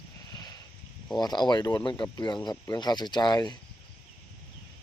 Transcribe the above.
เพราะว่าถ้าเอาไว้โดนมันก็เปลืองครับ เปลืองค่าใช้จ่าย